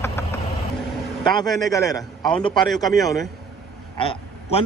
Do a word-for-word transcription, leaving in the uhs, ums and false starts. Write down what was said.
Tá vendo, né, galera? Aonde eu parei o caminhão, né? Quando